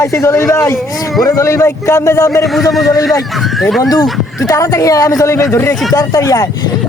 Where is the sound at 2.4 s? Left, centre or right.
Centre.